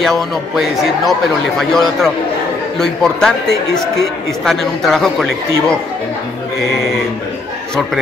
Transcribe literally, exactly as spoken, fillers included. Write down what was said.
Uno puede decir, no, pero le falló el otro. Lo importante es que están en un trabajo colectivo eh, sorprendente.